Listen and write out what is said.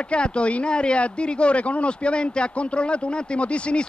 In area di rigore con uno spiovente, ha controllato un attimo di sinistra.